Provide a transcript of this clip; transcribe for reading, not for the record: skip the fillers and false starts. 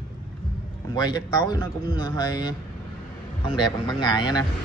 Mình quay chắc tối nó cũng hơi không đẹp bằng ban ngày nha nè.